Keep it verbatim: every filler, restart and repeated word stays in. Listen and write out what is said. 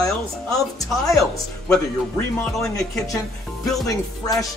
Of tiles. Whether you're remodeling a kitchen, building fresh,